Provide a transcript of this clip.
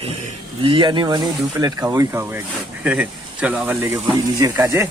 বিরিয়ানি মানে 2 প্লেট খাবোই খাবো একদম। চলো আবার লেগে পড়ি নিজের কাজে।